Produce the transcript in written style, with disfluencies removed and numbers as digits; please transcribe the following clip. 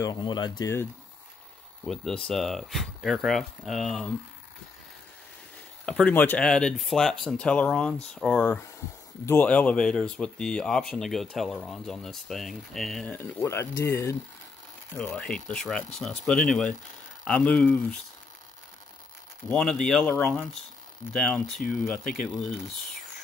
On what I did with this aircraft. I pretty much added flaps and tailerons, or dual elevators with the option to go tailerons on this thing. And what I did, oh, I hate this rat's nest, but anyway, I moved one of the ailerons down to, I think it was